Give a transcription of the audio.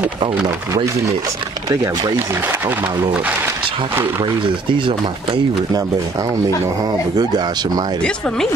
Oh no, Raisinets. They got raisins. Oh my lord. Chocolate raisins. These are my favorite. Now, baby, I don't mean no harm, but good gosh almighty. This for me.